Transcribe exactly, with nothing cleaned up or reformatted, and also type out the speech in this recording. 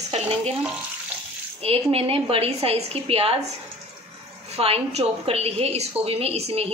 कर लेंगे हम। एक मैंने बड़ी साइज़ की प्याज फाइन चॉप कर ली है, इसको भी मैं इसमें ही।